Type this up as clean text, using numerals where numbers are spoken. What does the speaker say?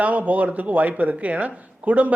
போகிறதுக்கு வாய்ப்பு இருக்குது. ஏன்னா குடும்ப